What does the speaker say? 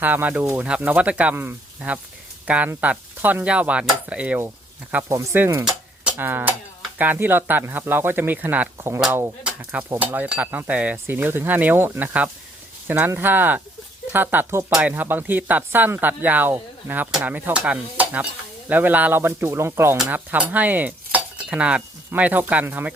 พามาดูนะครับนวัตกรรมนะครับ การตัดท่อนหญ้าหวานอิสราเอลนะครับผมซึ่ง การที่เราตัดนะครับเราก็จะมีขนาดของเรานะครับผมเราจะตัดตั้งแต่ 4 นิ้วถึง 5 นิ้วนะครับ ฉะนั้นถ้าตัดทั่วไปนะครับ บางทีตัดสั้นตัดยาวนะครับ ขนาดไม่เท่ากันนะครับ แล้วเวลาเราบรรจุลงกล่องนะครับทำให้ ขนาดไม่เท่ากันทำให้